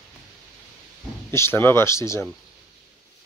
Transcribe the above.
İşleme başlayacağım.